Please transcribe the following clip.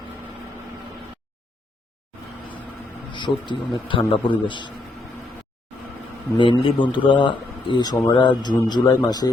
সত্যি অনেক ঠান্ডা পরিবেশ। মেনলি বন্ধুরা, এই সময়টা জুন জুলাই মাসে।